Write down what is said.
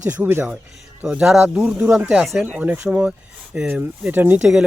সুবিধা হয়। তো যারা দূর দূরান্তে আছেন, অনেক সময় এটা নিতে গেলে।